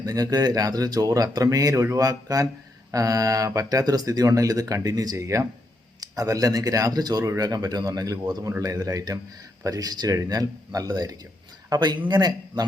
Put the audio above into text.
നിങ്ങൾക്ക് രാത്രി ചോറ് അത്രമേൽ ഒഴിവാക്കാൻ പറ്റാത്തൊരു സ്ഥിതി ഉണ്ടെങ്കിൽ ഇത് കണ്ടിന്യൂ ചെയ്യാം. അതല്ല, നിങ്ങൾക്ക് രാത്രി ചോറ് ഒഴിവാക്കാൻ പറ്റുമെന്നുണ്ടെങ്കിൽ ഗോതമ്പുള്ള ഏതൊരു ഐറ്റം പരീക്ഷിച്ചു കഴിഞ്ഞാൽ നല്ലതായിരിക്കും. അപ്പോൾ ഇങ്ങനെ.